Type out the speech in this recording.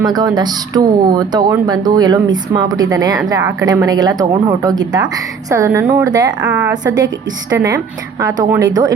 ಮಗ ಒಂದಷ್ಟು ತೊಗೊಂಡು ಬಂದು ಎಲ್ಲೋ ಮಿಸ್ ಮಾಡಿಬಿಟ್ಟಿದ್ದಾನೆ. ಅಂದರೆ ಆ ಕಡೆ ಮನೆಗೆಲ್ಲ ತೊಗೊಂಡು ಹೊರಟೋಗಿದ್ದ. ಸೊ ಅದನ್ನು ನೋಡಿದೆ. ಸದ್ಯಕ್ಕೆ ಇಷ್ಟೇ ತೊಗೊಂಡಿದ್ದು.